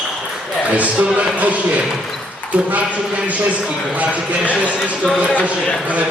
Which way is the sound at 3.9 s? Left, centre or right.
Right.